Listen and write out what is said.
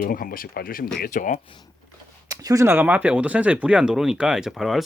이런 거 한 번씩 봐주시면 되겠죠. 휴즈 나가면 앞에 온도 센서에 불이 안 들어오니까 이제 바로 알.